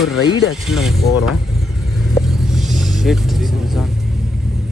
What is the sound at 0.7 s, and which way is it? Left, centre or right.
Pulleys, centre.